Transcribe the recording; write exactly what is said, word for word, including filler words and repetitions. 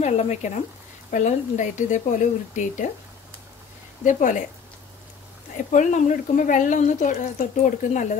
വെള്ളം വെക്കണം. വെള്ളം ഉണ്ടായിട്ട് ഇതേപോലെ ഉരുട്ടിയിട്ട് ഇതേപോലെ എപ്പോഴും നമ്മൾ എടുക്കുമ്പോൾ വെള്ളം ഒന്ന് തൊട്ട് കൊടുക്കുന്നത് നല്ലതാണ്.